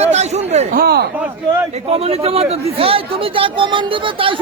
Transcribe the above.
তাই শুনবে। হ্যাঁ, এই কমান্ড মতো দিছে। এই তুমি যা কমান্ড দিবে তাই।